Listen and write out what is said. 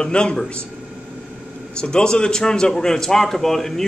Of numbers. So those are the terms that we're going to talk about and